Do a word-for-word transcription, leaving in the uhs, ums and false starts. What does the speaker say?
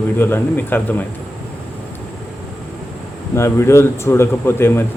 వీడియోలన్నీ మీకు అర్థమవుతాయి. నా వీడియోలు చూడకపోతే ఏమవుతుంది?